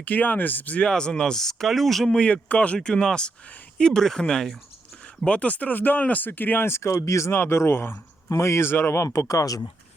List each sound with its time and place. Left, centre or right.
0.0 s speech: left
0.9 s speech: centre
2.0 s speech: centre
5.2 s speech: centre; by 9.0 s left
9.0 s speech: left